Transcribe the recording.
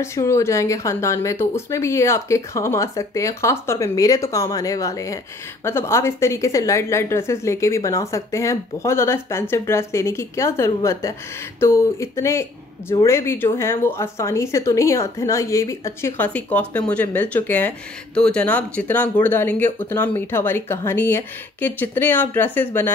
शुरू हो जाएंगे ख़ानदान में, तो उसमें भी ये आपके काम आ सकते हैं। ख़ास तौर पे मेरे तो काम आने वाले हैं। मतलब आप इस तरीके से light light dresses लेके भी बना सकते हैं, बहुत ज़्यादा एक्सपेंसिव ड्रेस लेने की क्या ज़रूरत है। तो इतने जोड़े भी जो हैं वो आसानी से तो नहीं आते ना, ये भी अच्छी खासी कॉस्ट में मुझे मिल चुके हैं। तो जनाब जितना गुड़ डालेंगे उतना मीठा वाली कहानी है कि जितने आप ड्रेसेस बनाएं।